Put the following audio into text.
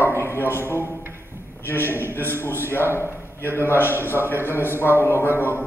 I wniosków. 10. Dyskusja. 11. Zatwierdzenie składu nowego